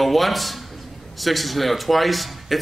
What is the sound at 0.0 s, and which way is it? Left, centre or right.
A man's voice, centre.